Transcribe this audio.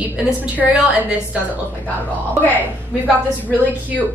In this material, and this doesn't look like that at all. Okay, we've got this really cute